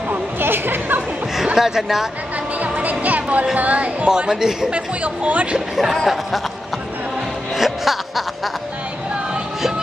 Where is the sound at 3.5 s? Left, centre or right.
Right.